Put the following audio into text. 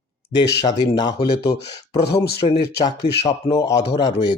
দেশ স্বাধীন না হলে তো প্রথম শ্রেণীর চাকরির স্বপ্ন অধরা রয়ে।